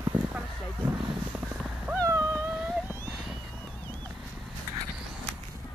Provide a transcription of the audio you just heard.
From a sledge. Bye!